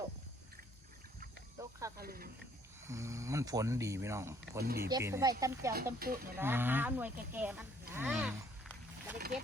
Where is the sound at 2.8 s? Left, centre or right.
Centre.